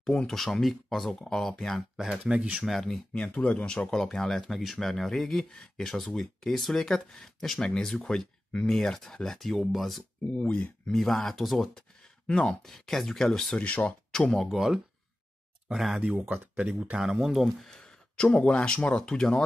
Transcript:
Pontosan mik azok alapján lehet megismerni, milyen tulajdonságok alapján lehet megismerni a régi és az új készüléket, és megnézzük, hogy miért lett jobb az új, mi változott. Na, kezdjük először is a csomaggal, a rádiókat pedig utána mondom. Csomagolás maradt ugyanaz.